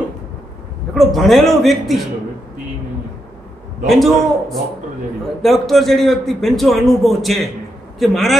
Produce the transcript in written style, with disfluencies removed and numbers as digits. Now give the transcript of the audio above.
हिकिड़ो भणेलो व्यक्ति, पेंजो डॉक्टर जहिड़ी व्यक्ति पेंजो अनुभव चए કે મારા.